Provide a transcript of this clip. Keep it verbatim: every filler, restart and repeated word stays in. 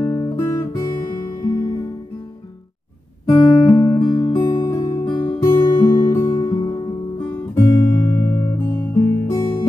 (no speech)